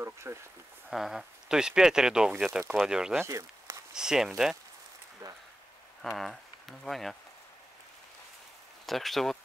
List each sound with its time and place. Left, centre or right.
0.0 s speech: right
0.8 s speech: centre
3.3 s a sound: right
3.9 s speech: centre
5.2 s speech: right
6.0 s speech: centre
8.8 s speech: centre